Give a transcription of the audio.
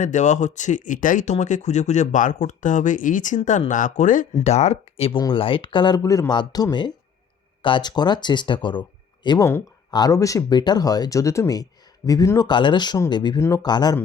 দেওয়া হচ্ছে এটাই তোমাকে খুঁজে খুঁজে বার করতে হবে, এই চিন্তা না করে ডার্ক এবং লাইট কালারগুলির মাধ্যমে কাজ করার চেষ্টা করো। এবং আরও বেশি বেটার হয় যদি তুমি বিভিন্ন কালারের সঙ্গে বিভিন্ন কালার।